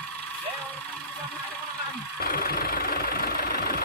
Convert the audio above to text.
(no speech)